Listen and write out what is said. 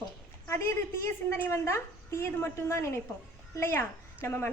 அதே இது தீய சிந்தனை வந்தால் தீயது மட்டும்தான் நினைப்போம் இல்லையா? நம்ம.